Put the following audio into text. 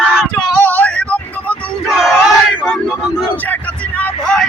জয় বঙ্গবন্ধু, জয় বঙ্গবন্ধু। শেখ হাসিনা ভয়।